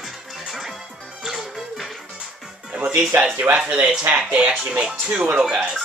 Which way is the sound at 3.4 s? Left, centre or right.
Right.